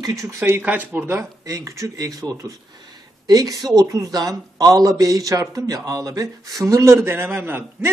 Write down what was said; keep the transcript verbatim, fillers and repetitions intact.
Küçük sayı kaç burada? En küçük eksi otuz. Eksi otuzdan A ile B'yi çarptım ya, A ile B. Sınırları denemem lazım. Ne?